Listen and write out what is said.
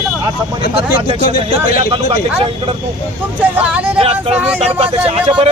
आज सन्माननीय तालुका ते दुःख व्यक्त अध्यक्ष, महिला तालुका अध्यक्ष इकडं तू तुमचे आलेले हे आज कळमनुरी माणसं आहे, तालुका अध्यक्ष अशा.